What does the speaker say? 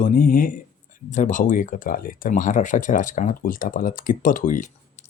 दोन्ही हे जर भाऊ एकत्र आले तर महाराष्ट्राच्या राजकारणात उलथापालथ कितपत होईल?